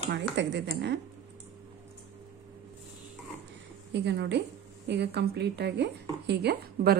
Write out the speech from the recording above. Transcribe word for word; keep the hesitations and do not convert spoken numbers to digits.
ಮಾಡಿ ತೆಗೆದಿದ್ದೇನೆ. ಈಗ ನೋಡಿ, ಈಗ ಕಂಪ್ಲೀಟಾಗಿ ಹೀಗೆ ಬರುತ್ತೆ.